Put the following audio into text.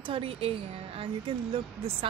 30 a.m. and you can look, the sun.